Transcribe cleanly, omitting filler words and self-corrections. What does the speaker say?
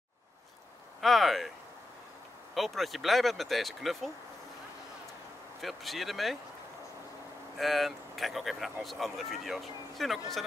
Hi. Hoop dat je blij bent met deze knuffel. Veel plezier ermee. En kijk ook even naar onze andere video's. Die zijn ook ontzettend.